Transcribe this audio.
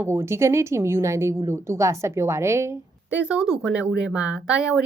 ကိုဒီကနေ့ထိမယူနိုင်သေးဘူးလို့သူကဆက်ပြောပါတယ်။သေဆုံးသူ9ဦးထဲမှာတာယာဝ